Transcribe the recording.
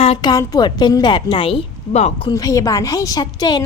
อาการปวดเป็นแบบไหน บอกคุณพยาบาลให้ชัดเจน